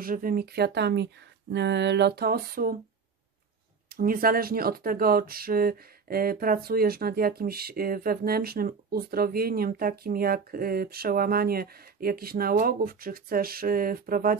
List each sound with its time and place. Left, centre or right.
0.0 s speech: right
3.9 s speech: right